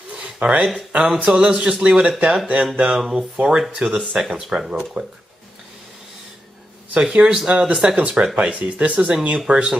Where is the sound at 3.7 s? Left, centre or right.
Centre.